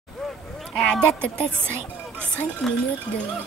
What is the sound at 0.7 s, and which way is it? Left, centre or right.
A woman's voice, centre.